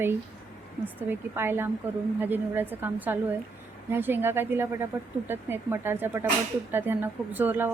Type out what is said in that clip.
मस्तपैकी पाय लांब करून भाजी निवडायचं काम चालू आहे. ह्या शेंगा काय तिला पटापट तुटत नाहीत, मटारच्या पटापट तुटतात. ह्यांना खूप जोर लावावा.